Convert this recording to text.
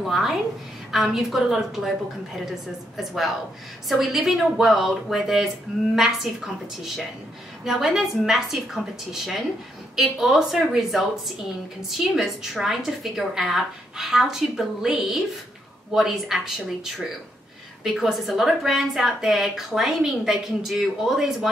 Online, you've got a lot of global competitors as well. So we live in a world where there's massive competition. Now, when there's massive competition, it also results in consumers trying to figure out how to believe what is actually true. Because there's a lot of brands out there claiming they can do all these